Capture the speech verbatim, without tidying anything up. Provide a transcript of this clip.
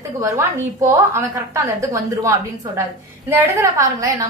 இடத்துக்கு வருவான், நீ போ, அவன் கரெக்டா அந்த இடத்துக்கு வந்துருவான் அப்படின்னு சொல்றாரு. இந்த இடத்துல பாருங்களேன்.